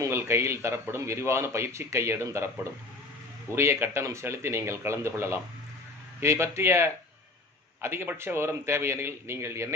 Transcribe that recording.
உங்கள் கையில் தரப்படும். விரிவான பயிற்சி கையேடும் தரப்படும். உரிய கட்டணம் செலுத்தி நீங்கள் கலந்து கொள்ளலாம். இதை பற்றிய அதிகபட்ச விவரம் தேவையெனில் நீங்கள் என்னை